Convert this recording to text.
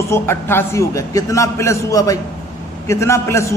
288 हो गया। कितना प्लस हुआ भाई, कितना प्लस?